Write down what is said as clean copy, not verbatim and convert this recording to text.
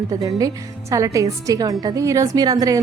ఉంటుందండి, చాలా టేస్టీగా ఉంటుంది. ఈరోజు మీరు అందరూ ఏం